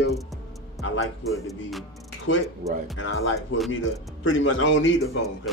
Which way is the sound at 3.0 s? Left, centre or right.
Left.